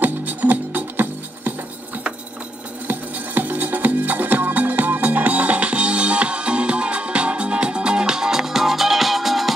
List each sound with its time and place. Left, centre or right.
0.0 s music: right
2.9 s music: right; by 9.5 s centre